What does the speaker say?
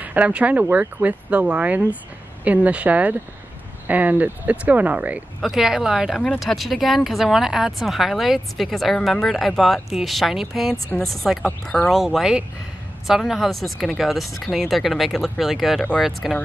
And I'm trying to work with the lines in the shed, and it's going all right. Okay, I lied. I'm gonna touch it again because I want to add some highlights, because I remembered I bought the shiny paints and this is like a pearl white. So I don't know how this is gonna go. This is either gonna make it look really good or it's gonna